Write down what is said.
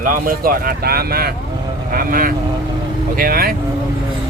ลองมือกดอ่ะตามมา ตามมา โอเคไหม โอเค